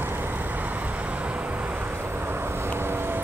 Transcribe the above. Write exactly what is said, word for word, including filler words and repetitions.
(no speech)